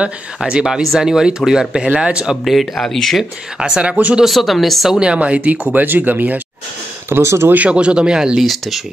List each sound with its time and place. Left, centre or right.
0.7 s speech: centre
2.4 s speech: centre
3.5 s speech: right
4.2 s speech: centre
4.9 s speech: centre
7.1 s speech: right
7.4 s speech: right; by 8.4 s centre
8.4 s speech: centre